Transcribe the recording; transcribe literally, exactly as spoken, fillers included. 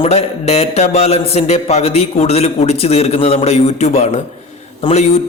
നമ്മുടെ ഡേറ്റ ബാലൻസിന്റെ പകുതി കൂടുതൽ കുടിച്ചു തീർക്കുന്നത് നമ്മുടെ യൂട്യൂബാണ്. നമ്മൾ യൂട്യൂബ്.